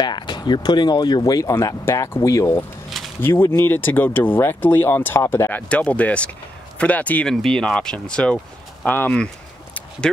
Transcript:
Back. You're putting all your weight on that back wheel. You would need it to go directly on top of that double disc for that to even be an option. So there